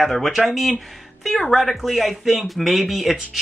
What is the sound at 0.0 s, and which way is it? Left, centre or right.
Speech, centre.